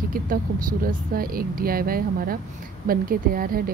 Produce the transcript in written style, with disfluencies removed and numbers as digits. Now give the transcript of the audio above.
कितना खूबसूरत सा एक DIY हमारा बनके तैयार है।